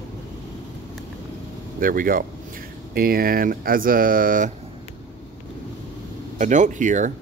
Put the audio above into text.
There we go. And as a note here,